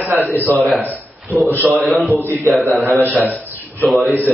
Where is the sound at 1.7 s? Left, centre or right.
Centre.